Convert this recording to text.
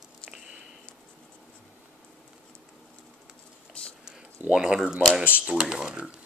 100 minus 300.